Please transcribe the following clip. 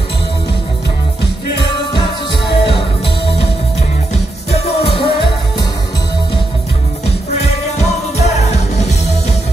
Can I pass a step? Step on a crack. Break on the back.